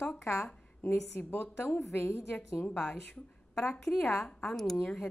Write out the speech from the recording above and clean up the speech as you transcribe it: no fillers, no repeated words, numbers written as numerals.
Tocar nesse botão verde aqui embaixo para criar a minha.